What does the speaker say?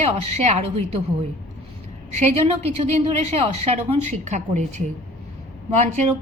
অশ্বে আরোহিত হই। সেই জন্য কিছুদিন ধরে সে অশ্বারোহণ শিক্ষা করেছে। মঞ্চের।